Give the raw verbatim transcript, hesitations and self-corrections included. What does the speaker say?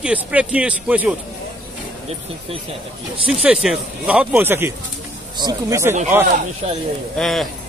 Esse pretinho, esse com esse outro. cinco mil e seiscentos aqui. cinco mil e seiscentos. Um garrote bom isso aqui. cinco mil e seiscentos. É.